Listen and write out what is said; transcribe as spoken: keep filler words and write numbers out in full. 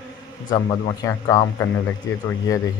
जब मधुमक्खियाँ काम करने लगती है तो ये देखिए।